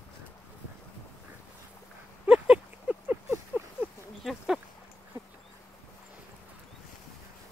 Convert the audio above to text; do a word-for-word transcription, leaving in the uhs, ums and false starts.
Yeah.